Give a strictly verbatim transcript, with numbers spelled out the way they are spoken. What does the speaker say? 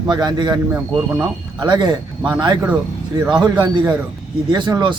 గాంధీ గారిని మేము కోరుకున్నాం. అలాగే మా నాయకుడు శ్రీ రాహుల్ గాంధీ గారు ఈ దేశంలో.